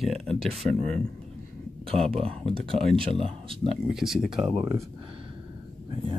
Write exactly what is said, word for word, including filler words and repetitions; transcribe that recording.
Get a different room, Kaaba with the Kaaba, inshallah, like we can see the Kaaba with. But yeah.